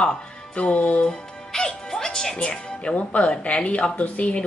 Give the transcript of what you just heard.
ดู เนี่ย เดี๋ยววุ้นเปิด Diary of Lucy ให้ดู